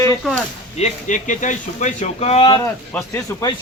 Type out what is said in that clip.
41 रुपये शौकत, 35 रुपये.